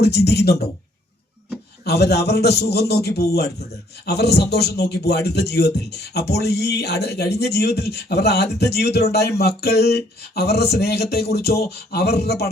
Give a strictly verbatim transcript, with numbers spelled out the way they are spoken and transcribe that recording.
ചിന്തിക്കുന്നുണ്ടോ? അവരവരുടെ സുഖം നോക്കി പോവുക അടുത്തത്, അവരുടെ സന്തോഷം നോക്കി പോവുക അടുത്ത ജീവിതത്തിൽ. അപ്പോൾ ഈ അട് കഴിഞ്ഞ ജീവിതത്തിൽ അവരുടെ ആദ്യത്തെ ജീവിതത്തിലുണ്ടായ മക്കൾ അവരുടെ സ്നേഹത്തെക്കുറിച്ചോ അവരുടെ.